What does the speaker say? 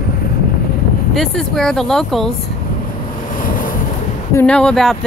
This is where the locals who know about